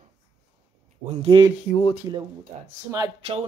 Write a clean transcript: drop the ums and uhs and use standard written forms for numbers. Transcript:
ወንጌል ሕይወት ይለውጣል። ስማቸውን